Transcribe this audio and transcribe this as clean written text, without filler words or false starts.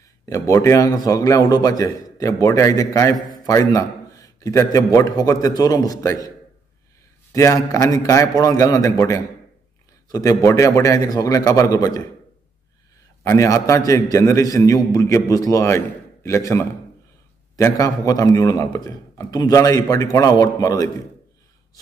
ह्या बोट्यांक सगळ्यांक उडोवपाचें. त्या बोट्यांक तें कांय फायदो ना, कित्याक ते बोट फकत ते चोरूंक बसताय, ते आनी कांय पडोन गेलें ना तें बोट्यांक. सो ते बोट्या बोट्यांक तेका सगळें काबार करपाचें. आनी आतांचे जनरेशन न्यू भुरगे बसलो आहाय इलेक्शनाक, तांकां फकत आमी निवडून हाडपाचें. आनी तुमी जाणा ही पार्टी कोणा वोट मारत जाय ती.